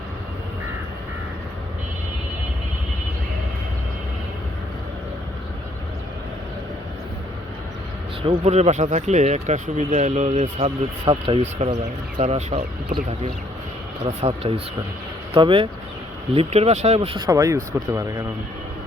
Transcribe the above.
উপরের বাসা থাকলে একটা সুবিধা হলো যে ছাদটা ইউজ করা যায়। যারা সব উপরে থাকে তারা ছাদটা ইউজ করে। তবে লিফটের বাসায় অবশ্য সবাই ইউজ করতে পারে, কারণ